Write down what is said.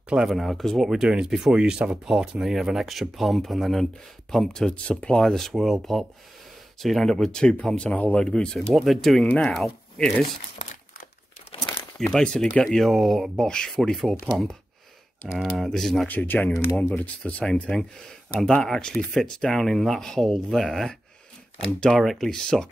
Clever now, because what we're doing is before you used to have a pot and then you have an extra pump and then a pump to supply the swirl pot. So you'd end up with two pumps and a whole load of boots. So what they're doing now is you basically get your Bosch 44 pump. This isn't actually a genuine one, but it's the same thing. And that actually fits down in that hole there and directly sucks.